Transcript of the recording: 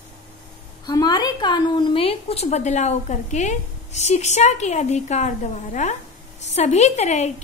हमारे कानून में कुछ बदलाव करके शिक्षा के अधिकार द्वारा सभी तरह।